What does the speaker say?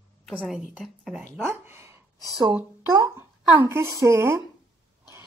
Cosa ne dite? È bello, eh? Sotto, anche se